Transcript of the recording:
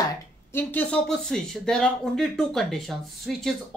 In case of a switch, there are only two conditions. Switch is